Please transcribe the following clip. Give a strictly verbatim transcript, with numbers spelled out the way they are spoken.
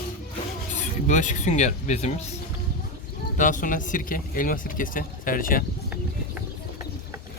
Bulaşık sünger bezimiz. Daha sonra sirke, elma sirkesi tercihen.